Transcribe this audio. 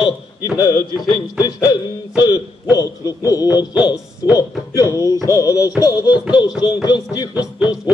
I wnet 10 000 łotrów mu odrzasło. Już zaraz roznoszą wiązki chrustus.